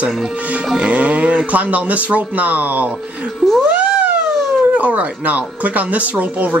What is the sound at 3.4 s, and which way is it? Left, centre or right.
Cat, right.